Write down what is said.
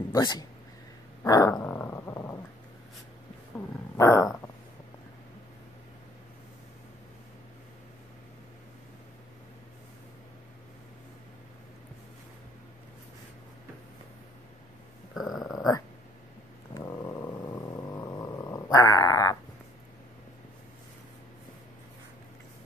Bless you.